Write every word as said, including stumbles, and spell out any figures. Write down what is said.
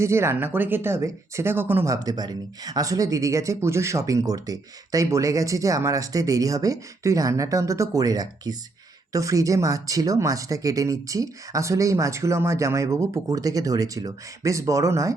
যে রান্না করে খেতে হবে সেটা কখনো ভাবতে পারিনি। আসলে দিদি গেছে পুজোর শপিং করতে, তাই বলে গেছে যে আমার আসতে দেরি হবে, তুই রান্নাটা অন্তত করে রাখিস। তো ফ্রিজে মাছ ছিল, মাছটা কেটে নিচ্ছি। আসলে এই মাছগুলো আমার জামাইবাবু পুকুর থেকে ধরেছিল, বেশ বড় নয়।